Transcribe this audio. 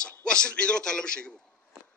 Waa sir ciidano taa lama sheegin.